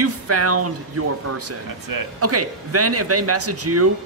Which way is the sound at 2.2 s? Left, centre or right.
Right.